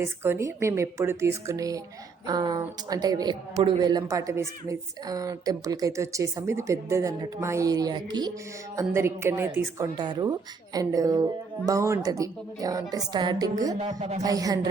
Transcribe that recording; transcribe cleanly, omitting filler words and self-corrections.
చేసుకొని మేము ఎప్పుడు తీసుకునే అంటే ఎప్పుడు వేలంపాట వేసుకునే టెంపుల్కి అయితే వచ్చేసాము. ఇది పెద్దది అన్నట్టు మా ఏరియాకి, అందరు ఇక్కడనే తీసుకుంటారు. అండ్ బాగుంటుంది. అంటే స్టార్టింగ్ 500.